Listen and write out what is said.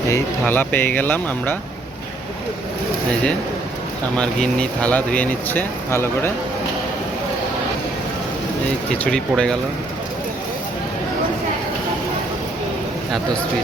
এই থালা পেয়ে গেলাম আমরা। এই যে আমার গিন্নি থালা ধুয়ে নিচ্ছে ভালো করে। এই খিচুড়ি পড়ে গেল, এত স্পিড।